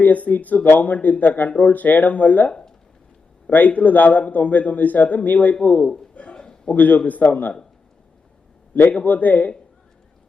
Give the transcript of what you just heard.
Seeds government ఇంత control చేయడం వల్ల రైతులు దాదాపు 99% మీ వైపు మొగ్గు చూపిస్తూ ఉన్నారు. లేకపోతే.